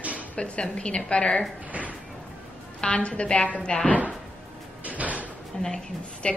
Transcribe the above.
Put some peanut butter onto the back of that, and I can stick